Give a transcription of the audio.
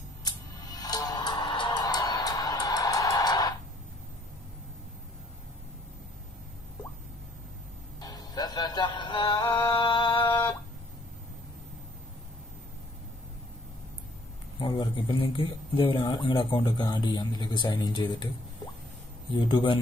All working. ഇപ്പം നിങ്ങൾക്ക് ഇതേപോലെ നിങ്ങളുടെ അക്കൗണ്ടൊക്കെ ആഡ് ചെയ്യാം. ഇതിലേക്ക് സൈൻ ഇൻ ചെയ്തിട്ട് യൂട്യൂബ്.